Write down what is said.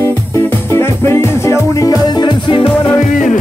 La experiencia única del trencito van a vivir.